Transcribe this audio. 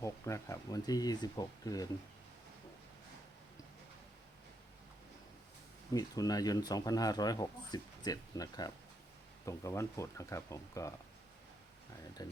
6นะครับ วันที่ 26 เดือน มิถุนายน 2567 นะครับ ตรงกับวันพุธนะครับ ผมก็ ได้